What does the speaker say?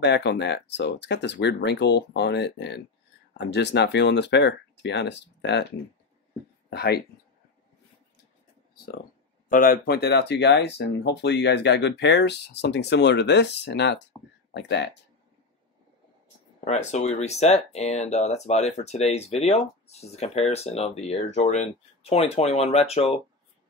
Back on that. So it's got this weird wrinkle on it, and I'm just not feeling this pair, to be honest with that and the height. So thought I'd point that out to you guys, and hopefully you guys got good pairs, something similar to this and not like that. All right, so we reset, and that's about it for today's video. This is a comparison of the Air Jordan 2021 Retro.